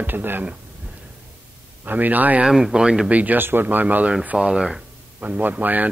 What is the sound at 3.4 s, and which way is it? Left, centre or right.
Speech, right.